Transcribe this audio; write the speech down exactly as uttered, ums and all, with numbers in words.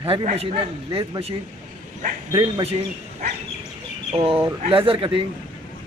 Heavy machine है, lathe machine, drill machine और laser cutting.